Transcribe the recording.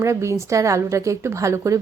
আমরা বিনসটা আর আলুটাকে একটু ভালো করে